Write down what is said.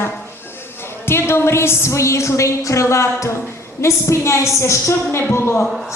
Ти до мрій своїх линь крилато, не спиняйся, що б не було.